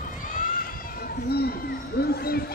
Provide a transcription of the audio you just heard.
Aklan versus.